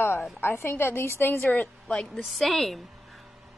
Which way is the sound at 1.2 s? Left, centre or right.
Left.